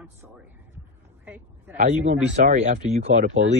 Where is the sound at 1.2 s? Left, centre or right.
Centre.